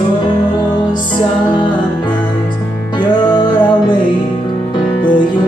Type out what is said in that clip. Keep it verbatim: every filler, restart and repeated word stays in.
Oh, some nights you're awake, but you.